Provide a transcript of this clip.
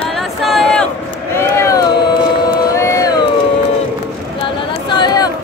La só eu, la la só eu.